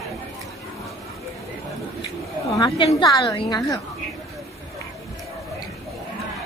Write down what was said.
哇，它现炸的应该是。